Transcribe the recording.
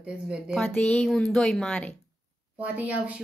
Puteți vedea. Poate iei un 2 mare. Poate iau și